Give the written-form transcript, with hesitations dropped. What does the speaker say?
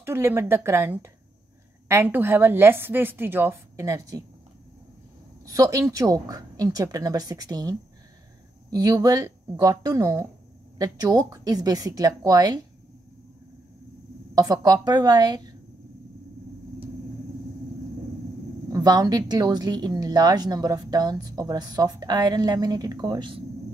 To limit the current and to have a less wastage of energy. So in choke, in chapter number 16, you will got to know that choke is basically a coil of a copper wire wounded closely in large number of turns over a soft iron laminated course.